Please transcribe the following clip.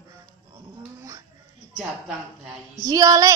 Jabang bayi. Iya, Lek.